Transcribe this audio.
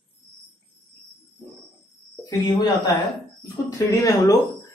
फिर ये हो जाता है, उसको 3D में हम लोग।